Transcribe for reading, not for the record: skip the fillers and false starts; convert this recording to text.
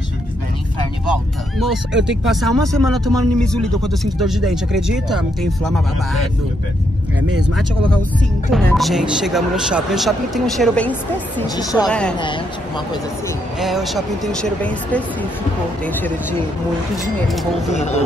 Vai no inferno e volta. Moço, eu tenho que passar uma semana tomando nimesulida quando eu sinto dor de dente, acredita? Tem inflama babado. É mesmo? Ah, deixa eu colocar o cinto, né? Gente, chegamos no shopping. O shopping tem um cheiro bem específico, de shopping, né? Tipo uma coisa assim. É, o shopping tem um cheiro bem específico. Tem cheiro de muito dinheiro envolvido.